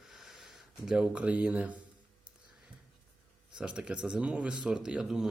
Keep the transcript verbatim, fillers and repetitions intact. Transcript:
для України. Все ж таки це зимовий сорт. І я думаю,